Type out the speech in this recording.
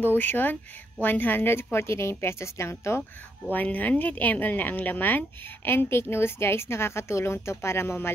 Lotion, 149 pesos lang to. 100 ml na ang laman. And take notes guys, nakakatulong to para